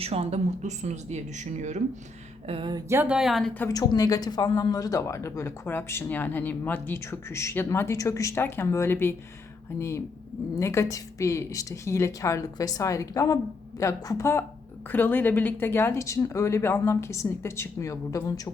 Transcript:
Şu anda mutlusunuz diye düşünüyorum. Ya da yani tabii çok negatif anlamları da vardır böyle corruption, yani hani maddi çöküş ya maddi çöküş derken böyle bir hani negatif bir işte hilekarlık vesaire gibi ama ya kupa kralıyla birlikte geldiği için öyle bir anlam kesinlikle çıkmıyor burada. Bunu çok